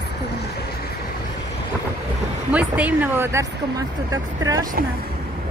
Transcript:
Мы стоим на Володарском мосту, так страшно.